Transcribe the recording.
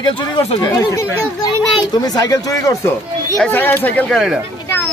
Cycle চুরি করছো কেন? তুমি সাইকেল চুরি করছো? এই সাইকেল কার এটা?